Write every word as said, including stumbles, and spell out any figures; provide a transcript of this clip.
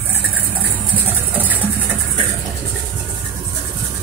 (no speech)